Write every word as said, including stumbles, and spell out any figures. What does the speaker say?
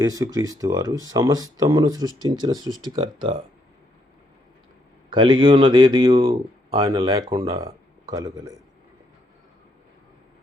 యేసుక్రీస్తు వారు సమస్తమును సృష్టించిన సృష్టికర్త. కలిగి ఉన్నదేదియు ఆయన లేకుండా కలుగలేదు.